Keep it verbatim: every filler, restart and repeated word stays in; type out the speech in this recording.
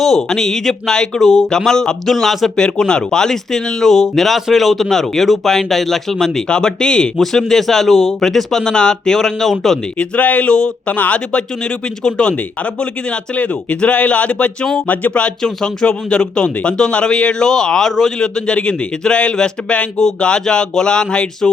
అని ఈజిప్ట్ నాయకుడు గమల్ అబ్దుల్ నాసర్ పేర్కొన్నారు. పాలస్తీనియన్లు నిరాశ్రయులు అవుతున్నారు, ఏడు పాయింట్ ఐదు లక్షల మంది. కాబట్టి ముస్లిం దేశాలు ప్రతిస్పందన తీవ్రంగా ఉంటుంది. ఇజ్రాయెల్ తన ఆధిపత్యం నిరూపించుకుంటోంది. అరబ్బులకి ఇది నచ్చలేదు. ఇజ్రాయెల్ ఆధిపత్యం, మధ్యప్రాచ్యం సంక్షోభం జరుగుతోంది. పంతొమ్మిది వందల అరవై ఏడులో ఆరు రోజుల యుద్ధం జరిగింది. Israel west bank, Gaza, Golan Heights.